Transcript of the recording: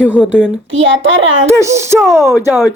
Годин? 5 ранку. Ти що, дядь?